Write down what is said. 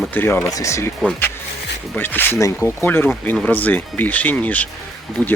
Матеріалу, це силікон. Ви бачите, синенького кольору, він в рази більший, ніж будь-який.